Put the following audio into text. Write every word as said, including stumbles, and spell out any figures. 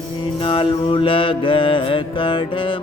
உலக கட.